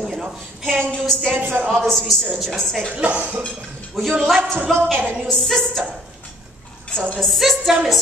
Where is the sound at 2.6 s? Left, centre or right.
Centre.